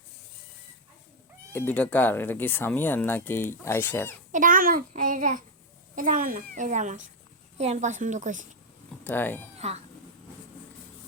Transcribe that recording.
এই দুটা কার? এটা কি সামিয়ার নাকি আয়েশার? এটা আমার, এটা এটা আমার না, এটা আমার, এটা আমি পছন্দ করছি। তাই? হ্যাঁ।